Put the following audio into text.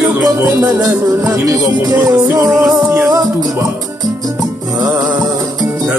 Nge me kwa composer Simaro Massiya Lutumba.